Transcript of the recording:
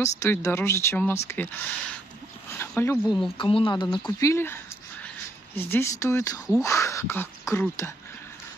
Стоит дороже, чем в Москве. По-любому, кому надо, накупили. Здесь стоит, ух, как круто.